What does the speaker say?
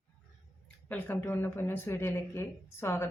Welcome to Unnu Ponnoos വീഡിയോയിലേക്ക് സ്വാഗതം.